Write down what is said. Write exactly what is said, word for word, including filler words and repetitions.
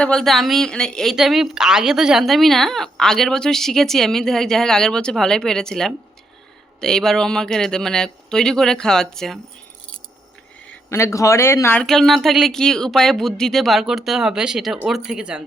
বলতে আমি মানে এইটা আমি আগে তো জানতামই না, আগের বছর শিখেছি আমি, যাই হোক আগের বছর ভালোই পেরেছিলাম। তো এইবার ও আমাকে মানে তৈরি করে খাওয়াচ্ছে। মানে ঘরে নারকেল না থাকলে কি উপায়ে বুদ্ধিতে বার করতে হবে সেটা ওর থেকে জানতে।